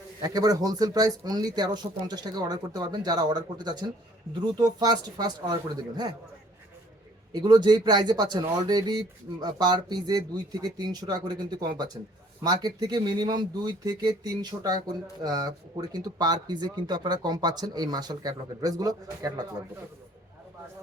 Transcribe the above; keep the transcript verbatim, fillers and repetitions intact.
একেবারে wholesale price only তেরোশো পঞ্চাশ টাকা অর্ডার করতে পারবেন। যারা অর্ডার করতে চাচ্ছেন দ্রুত fast fast order করে দেবেন। হ্যাঁ, এগুলো যেই প্রাইসে পাচ্ছেন অলরেডি পার পিসে দুই থেকে তিনশো টাকা করে কিন্তু কম পাচ্ছেন। মার্কেট থেকে মিনিমাম দুই থেকে তিনশো টাকা করে, আহ, করে কিন্তু পার পিসে কিন্তু আপনারা কম পাচ্ছেন এই মার্শাল ক্যাটলগের ড্রেসগুলো। ক্যাটলগ লাগবে।